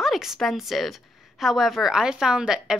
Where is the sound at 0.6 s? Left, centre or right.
Centre.